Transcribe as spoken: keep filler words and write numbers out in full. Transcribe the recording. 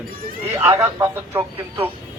এই আঘাতপ্রাপ্ত চোখ কিন্তু।